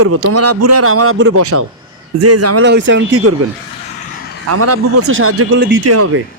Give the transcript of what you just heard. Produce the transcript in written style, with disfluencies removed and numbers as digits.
করবো? তোমার আব্বুর আর আমার আব্বুরে বসাও, যে ঝামেলা হয়েছে এখন কি করবেন? আমার আব্বু বলছে সাহায্য করলে দিতে হবে।